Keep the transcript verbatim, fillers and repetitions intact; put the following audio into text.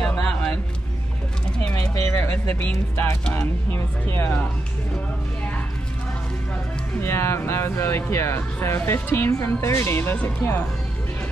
On that one. I think my favorite was the beanstalk one. He was cute. Yeah, that was really cute. So fifteen from thirty. Those are cute.